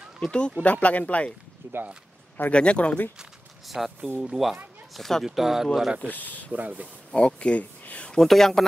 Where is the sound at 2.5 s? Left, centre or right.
Left.